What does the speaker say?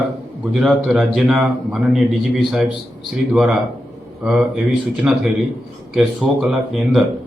ગુજરાત રાજ્યના માનનીય ડીજીપી સાહેબ શ્રી દ્વારા એવી સૂચના થયેલી કે 100 કલાકની અંદર.